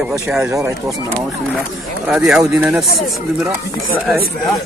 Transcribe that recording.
بغى شي حاجة راه يتواصل معاهم، يخلينا راه غادي يعاود لنا نفس النمرة.